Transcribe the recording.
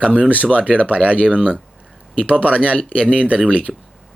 Communist പാർട്ടിയുടെ പരാജയമെന്ന് ഇപ്പോൾ പറഞ്ഞാൽ എന്നെയും തെറി വിളിക്കും.